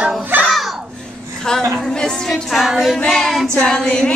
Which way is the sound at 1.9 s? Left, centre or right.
Centre.